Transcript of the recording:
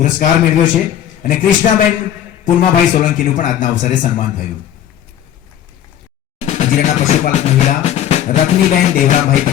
પુરસ્કાર મેળવ્યો છે અને કૃષ્ણાબેન પૂર્માભાઈ સોલંકીનું પણ આજના અવસરે સન્માન થયું. હજીરાના પશુપાલક મહિલા રત્નીબેન દેવરામભાઈ.